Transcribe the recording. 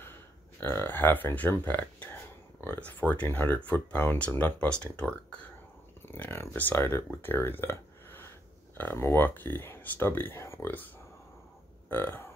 Half-inch impact with 1,400 foot-pounds of nut-busting torque. And beside it, we carry the Milwaukee Stubby with a